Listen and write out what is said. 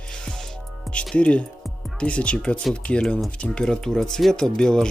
4500 кельвинов температура цвета,